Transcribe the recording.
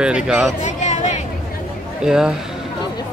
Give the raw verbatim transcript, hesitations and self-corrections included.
Really God. Yeah.